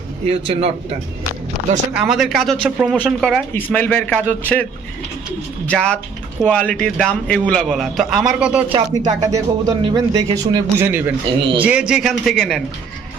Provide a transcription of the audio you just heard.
এই হচ্ছে নটটা। দর্শক, আমাদের কাজ হচ্ছে প্রমোশন করা, ইসমাইল ভাইয়ের কাজ হচ্ছে জাত, কোয়ালিটির দাম এগুলা বলা। তো আমার কথা হচ্ছে আপনি টাকা দিয়ে কবুতর নেবেন, দেখে শুনে বুঝে নেবেন, যে যেখান থেকে নেন।